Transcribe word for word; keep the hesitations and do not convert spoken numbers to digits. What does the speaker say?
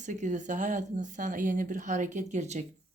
Sekizlisi hayatınızdan yeni bir hareket girecek.